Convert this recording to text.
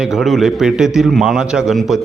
घडविले पेठेतील मानाच्या गणपती.